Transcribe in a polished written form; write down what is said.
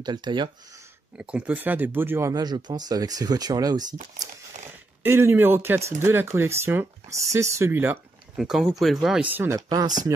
d'Altaya. Donc on peut faire des beaux dioramas, je pense, avec ces voitures-là aussi. Et le numéro 4 de la collection, c'est celui-là. Donc comme vous pouvez le voir, ici, on n'a pas un semi.